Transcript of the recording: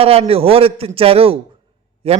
హోరెత్తించారు.